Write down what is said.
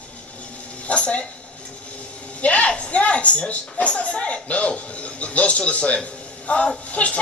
That's it. Yes. Yes. Yes. Yes, that's it. No, those two are the same. Oh.